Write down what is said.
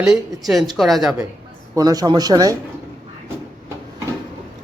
Change করা যাবে, কোনো সমস্যা নেই।